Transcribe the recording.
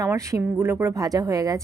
আমার শিমগুলো পুরো ভাজা হয়ে গেছে।